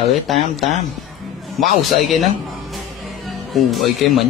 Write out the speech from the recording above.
ទៅតាមតាមវ៉ាវស្អីគេហ្នឹងអូអីគេមិញ?